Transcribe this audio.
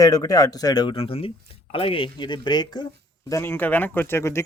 Side ఒకటి, అటు side ఒకటి ఉంటుంది. అలాగే ఇది బ్రేక్. దాన్ని ఇంకా వెనక్కి వచ్చే కొద్దీ.